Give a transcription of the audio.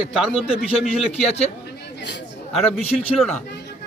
তার মধ্যে বিষয় মিছিলে কি আছে? একটা মিছিল ছিল না।